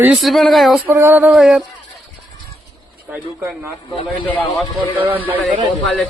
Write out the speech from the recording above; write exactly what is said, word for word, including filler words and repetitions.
વીસ રૂપિયા કઈ હોસ્પોટ કરો તો યાર. કઈ દુકાન નાસ્તો લઈ લો, હોટસ્પોટ કરવાનું.